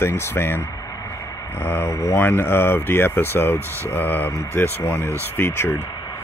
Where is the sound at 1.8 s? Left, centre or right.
Left.